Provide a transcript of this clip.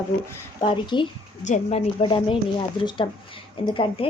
వారికి జన్మనివ్వడమే నీ అదృష్టం. ఎందుకంటే.